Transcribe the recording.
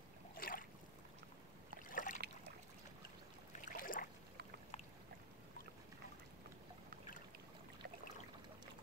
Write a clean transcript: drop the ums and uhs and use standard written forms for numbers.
(no speech)